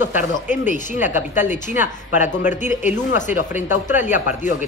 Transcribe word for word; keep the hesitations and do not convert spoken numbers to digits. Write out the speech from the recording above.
Tardó en Beijing, la capital de China, para convertir el uno a cero frente a Australia, partido que